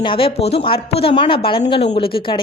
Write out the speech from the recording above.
போதும், அற்புதமான பலன்கள் உங்களுக்கு கிடைக்கும்.